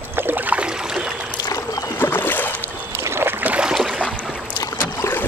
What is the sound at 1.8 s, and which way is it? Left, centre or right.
Boat, left.